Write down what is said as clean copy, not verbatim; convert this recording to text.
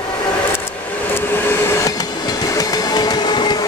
(no speech)